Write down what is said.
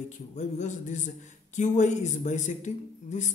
Q. Why? Because this QY is bisecting this